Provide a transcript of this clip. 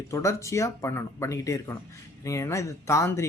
தொடர்ச்சியாக பண்ணணும், பண்ணிக்கிட்டே இருக்கணும். சரிங்களா? ஏன்னா இது தாந்திரிகம்.